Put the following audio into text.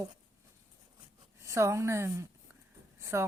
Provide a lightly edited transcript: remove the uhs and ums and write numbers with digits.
6 2 1 2